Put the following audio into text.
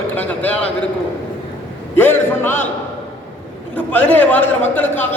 நாங்கள் தயாராக இருக்கிறோம். ஏன்னு சொன்னால் இந்த பகுதியை வாழ்கிற மக்களுக்காக.